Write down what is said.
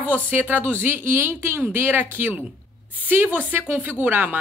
Você traduzir e entender aquilo. Se você configurar